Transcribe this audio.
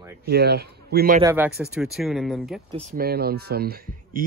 Yeah, we might have access to a tune and then get this man on some